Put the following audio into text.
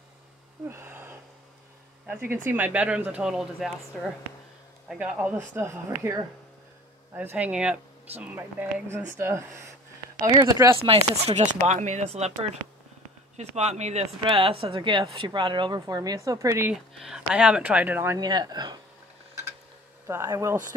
As you can see, my bedroom's a total disaster. I got all this stuff over here. I was hanging up some of my bags and stuff. Oh, here's a dress my sister just bought me, this leopard. She's bought me this dress as a gift. She brought it over for me. It's so pretty. I haven't tried it on yet, but I will soon.